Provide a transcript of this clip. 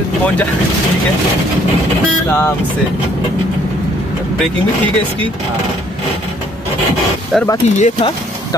पहुंच जा, ठीक है आराम से। ब्रेकिंग भी ठीक है इसकी। यार बाकी ये था।